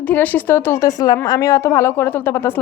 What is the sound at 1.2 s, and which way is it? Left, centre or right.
Speech, left.